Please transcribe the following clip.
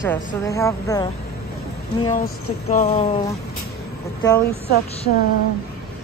So they have the meals to go, the deli section.